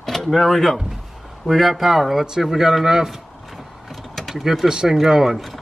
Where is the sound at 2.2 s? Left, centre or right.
Centre.